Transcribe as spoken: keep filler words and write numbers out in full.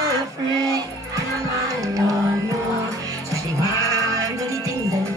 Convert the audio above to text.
Free, and a man don't know. So she want do the things them.